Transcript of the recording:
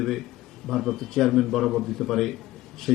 দেবে, ভারপ্রাপ্ত চেয়ারম্যান বরাবর দিতে পারে। সেই।